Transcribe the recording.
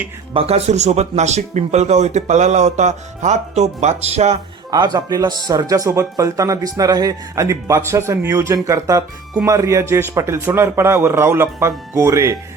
बकासूर सोबत नाशिक पिंपळगाव येथे पळाला होता. हा तो बादशाह आज आपल्याला सर्जासोबत पलताना दिसणार आहे आणि बादशाहचं नियोजन करतात कुमार रिया जयेश पाटील सोनारपाडा व राहुल अप्पा गोरे.